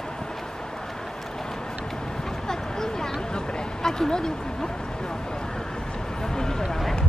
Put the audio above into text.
Es pot pujar? No crec. Aquí no diu que no. No, però no pugis a dalt, eh?